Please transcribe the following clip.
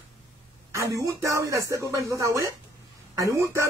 And you won't tell me that state government is not aware? And you won't tell